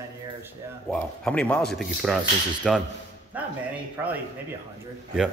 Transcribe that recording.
Years, yeah. Wow. How many miles do you think you put on it since it's done? Not many, probably maybe 100. Yeah.